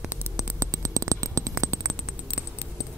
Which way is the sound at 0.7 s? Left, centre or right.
Right.